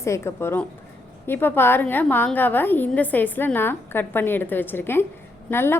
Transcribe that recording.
சேர்க்க போகிறோம். இப்போ பாருங்கள், மாங்காவை இந்த சைஸில் நான் கட் பண்ணி எடுத்து வச்சுருக்கேன். நல்லா.